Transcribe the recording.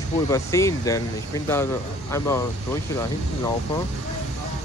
Wohl übersehen, denn ich bin da einmal durch da hinten laufe.